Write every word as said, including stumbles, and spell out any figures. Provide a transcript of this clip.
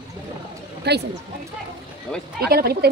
Guys, Ya wis. Iki lho banyu putih.